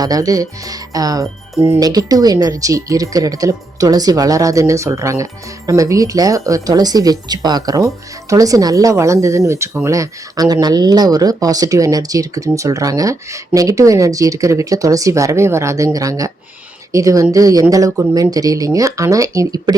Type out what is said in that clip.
அதாவது negative energy இருக்கிற இடத்துல துளசி வளராதுன்னு சொல்கிறாங்க. நம்ம வீட்டில் துளசி வச்சு பார்க்குறோம், துளசி நல்லா வளர்ந்ததுன்னு வச்சுக்கோங்களேன், அங்கே நல்ல ஒரு பாசிட்டிவ் எனர்ஜி இருக்குதுன்னு சொல்கிறாங்க. நெகட்டிவ் எனர்ஜி இருக்கிற வீட்டில் துளசி வரவே வராதுங்கிறாங்க. இது வந்து எந்த அளவுக்கு உண்மைன்னு தெரியலைங்க. ஆனால் இப்படி.